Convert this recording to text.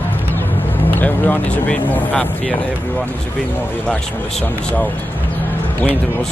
Everyone is a bit more happier, everyone is a bit more relaxed when the sun is out. Winter was